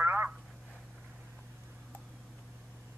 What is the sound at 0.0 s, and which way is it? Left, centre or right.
Telephone, right.